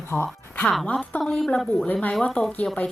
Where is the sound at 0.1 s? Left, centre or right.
Left.